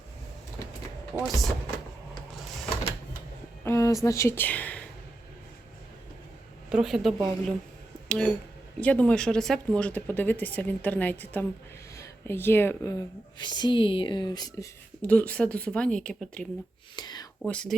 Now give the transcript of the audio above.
Ось. Значить, трохи добавлю. Я думаю, що рецепт можете подивитися в інтернеті. Там є все дозування, яке потрібно. Ось.